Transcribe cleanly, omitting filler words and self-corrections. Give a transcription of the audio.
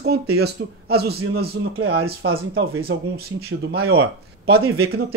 Contexto, as usinas nucleares fazem talvez algum sentido maior. Podem ver que não tem